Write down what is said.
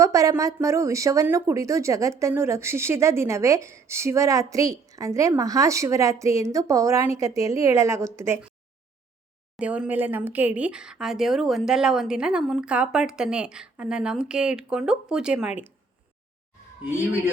ಪರಮಾತ್ಮರು ವಿಷವನ್ನು ಕುಡಿದು ಜಗತ್ತನ್ನು ರಕ್ಷಿಸಿದ ದಿನವೇ ಶಿವರಾತ್ರಿ, ಅಂದರೆ ಮಹಾಶಿವರಾತ್ರಿ ಎಂದು ಪೌರಾಣಿಕತೆಯಲ್ಲಿ ಹೇಳಲಾಗುತ್ತದೆ. ದೇವ್ರ ಮೇಲೆ ನಂಬಿಕೆ ಇಡಿ, ಆ ದೇವರು ಒಂದಲ್ಲ ಒಂದಿನ ನಮ್ಮನ್ನು ಕಾಪಾಡ್ತಾನೆ ಅನ್ನೋ ನಂಬಿಕೆ ಇಟ್ಕೊಂಡು ಪೂಜೆ ಮಾಡಿ. ಈ ವಿಡಿಯೋ.